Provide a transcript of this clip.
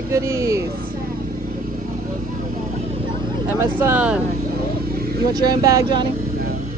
Goodies. And my son. You want your own bag, Johnny?